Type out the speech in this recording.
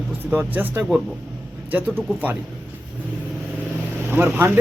উপস্থিত হওয়ার চেষ্টা করব যতটুকু পারি। আমার ভান্ডে।